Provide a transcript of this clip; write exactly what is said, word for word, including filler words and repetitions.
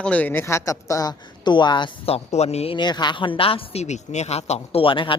เลยนะคะกับตัวสองตัวนี้นะคะ Honda Civic เนี่ยคะสองตัวนะคะ